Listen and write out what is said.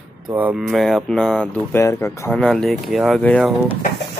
तो अब मैं अपना दोपहर का खाना लेके आ गया हूँ।